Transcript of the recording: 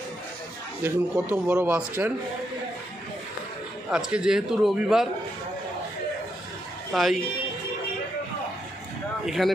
দেখুন কত বড় বাস স্ট্যান্ড। আজকে যেহেতু রবিবার, তাই এখানে।